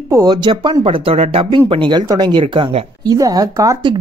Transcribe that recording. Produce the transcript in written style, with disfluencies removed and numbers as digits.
இப்போ ஜப்பான் படத்தோட டப்பிங் பணிகள் தொடங்கியிருக்காங்க. இதை கார்த்திக்.